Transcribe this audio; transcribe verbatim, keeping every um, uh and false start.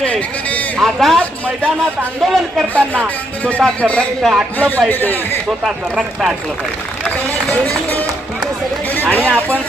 आझाद मैदानात आंदोलन करताना स्वतःच रक्त आटलं पाहिजे, स्वतःच रक्त आटलं पाहिजे. आणि आपण.